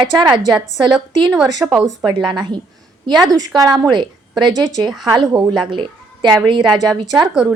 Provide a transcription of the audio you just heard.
त्याच्या राज्यात सलग 3 वर्ष पाऊस पडला नाही. या दुष्काळामुळे प्रजेचे हाल होऊ लागले. त्यावेळी राजा विचार करू.